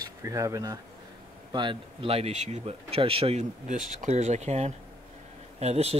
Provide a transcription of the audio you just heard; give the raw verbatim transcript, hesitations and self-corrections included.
If you're having a bad light issues, but try to show you this as clear as I can. Now this is.